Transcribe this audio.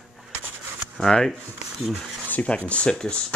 All right, see if I can set this.